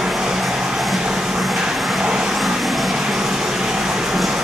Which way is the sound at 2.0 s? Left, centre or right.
Centre.